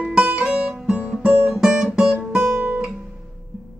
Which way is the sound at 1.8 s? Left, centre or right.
Centre.